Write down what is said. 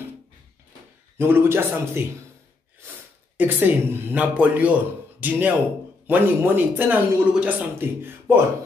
Nyoko le botša something. Ekuseni Napoleon, Dineo, morning, morning, tsenang nyoko le botša something. Bona.